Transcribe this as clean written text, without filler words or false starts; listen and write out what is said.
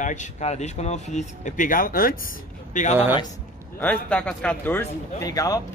Arte, cara, desde quando eu fiz isso, eu pegava antes, pegava mais. Antes de estar com as 14, pegava.